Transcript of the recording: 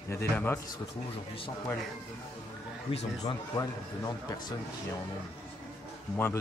Il y a des lamas qui se retrouvent aujourd'hui sans poils. Du coup, ils ont besoin de poils venant de personnes qui en ont moins besoin.